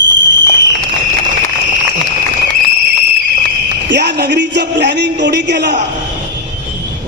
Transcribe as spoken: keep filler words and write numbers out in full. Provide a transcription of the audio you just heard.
या नगरीचं प्लॅनिंग कोणी केलं?